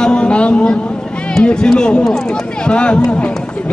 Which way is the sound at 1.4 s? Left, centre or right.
Centre.